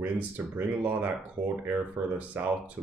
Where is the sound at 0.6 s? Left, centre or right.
Right.